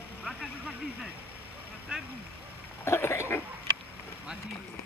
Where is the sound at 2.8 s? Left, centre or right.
Left.